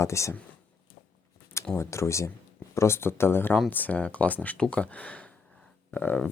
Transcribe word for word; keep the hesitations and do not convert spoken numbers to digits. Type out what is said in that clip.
От, друзі. Просто Telegram — це класна штука. Е,